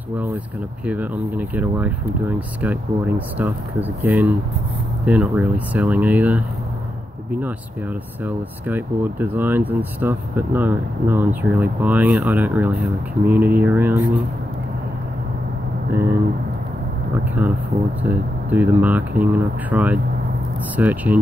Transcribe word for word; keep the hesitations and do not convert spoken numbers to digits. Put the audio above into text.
As well is going to pivot. I'm going to get away from doing skateboarding stuff because again, they're not really selling either. It'd be nice to be able to sell the skateboard designs and stuff, but no, no one's really buying it. I don't really have a community around me, and I can't afford to do the marketing, and I've tried search engine.